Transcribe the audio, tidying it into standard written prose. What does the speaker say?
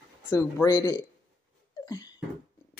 To bread it.